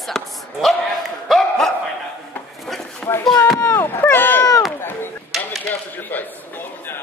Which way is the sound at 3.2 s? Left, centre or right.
Left.